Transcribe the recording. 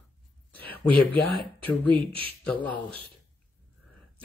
We have got to reach the lost.